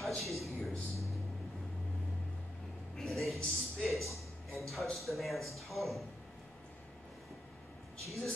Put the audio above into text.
Touch his ears. And then he spit and touched the man's tongue. Jesus